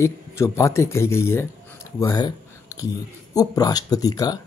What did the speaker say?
एक जो बातें कही गई है वह है कि उपराष्ट्रपति का।